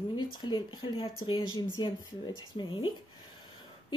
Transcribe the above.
Minutes، خليها تغياجي مزيان تحت من عينيك.